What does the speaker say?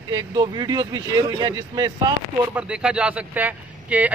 एक दो वीडियोस भी शेयर हुई हैं जिसमें साफ तौर पर देखा जा सकता है कि।